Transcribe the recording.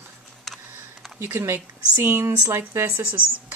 You can make scenes like this. This is